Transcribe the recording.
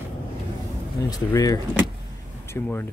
And into the rear, two more.